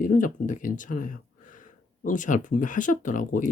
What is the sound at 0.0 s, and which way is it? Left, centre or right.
Speech, left.